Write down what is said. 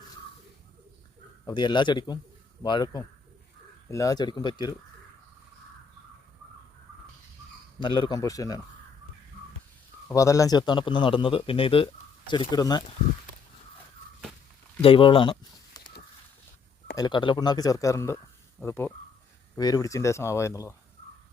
അപ്പോൾ ഇത് എല്ലാ ചെടിക്കും വാഴക്കും എല്ലാ ചെടിക്കും പറ്റിയൊരു നല്ലൊരു കമ്പോസ്റ്റ് തന്നെയാണ്. അപ്പോൾ അതെല്ലാം ചേർത്താണ് ഇപ്പം ഇന്ന് നടുന്നത്. പിന്നെ ഇത് ചെടിക്കിടുന്ന ജൈവവളമാണ്. അതിൽ കടലപ്പിണ്ണാക്ക് ചേർക്കാറുണ്ട്. അതിപ്പോൾ വേര് പിടിച്ചതിന്റെ ശേഷം ആവാ എന്നുള്ളതാണ്.